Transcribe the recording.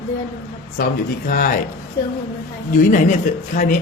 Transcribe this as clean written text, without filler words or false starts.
เดือนหนึ่งครับ ซ้อมอยู่ที่ค่าย เสือโหดมวยไทย อยู่ที่ไหนเนี่ยค่ายนี้